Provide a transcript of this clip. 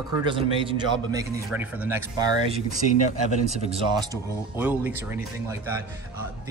Our crew does an amazing job of making these ready for the next buyer. As you can see, no evidence of exhaust or oil leaks or anything like that.